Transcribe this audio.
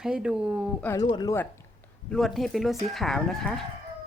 ให้ดูลวดให้เป็นลวดสีขาวนะคะ